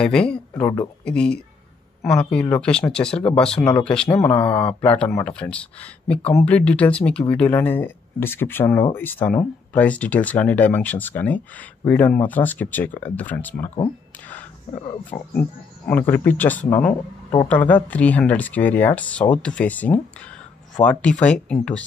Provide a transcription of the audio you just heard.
Highway road. ఇది మనకు ఈ లొకేషన్ వచ్చేసరికి బస్సు ఉన్న లొకేషనే మన ప్లాట్ అనమాట ఫ్రెండ్స్. మీకు కంప్లీట్ డీటెయిల్స్ మీకు వీడియోలోనే డిస్క్రిప్షన్లో ఇస్తాను. ప్రైస్ డీటెయిల్స్ కానీ డైమెన్షన్స్ కానీ. వీడియోని మాత్రం స్కిప్ చేయొద్దు ఫ్రెండ్స్. మనకు రిపీట్ చేస్తున్నాను, టోటల్గా 300 square yards, south facing, 45 into.